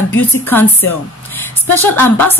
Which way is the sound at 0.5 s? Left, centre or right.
Centre.